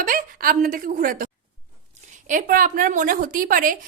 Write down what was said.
আপনাদেরকে ঘোরাতে হবে। এরপর আপনার মনে হতেই পারে।